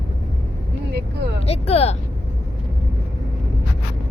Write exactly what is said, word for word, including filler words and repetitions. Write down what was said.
ఎక్కువ. ఎక్కువ.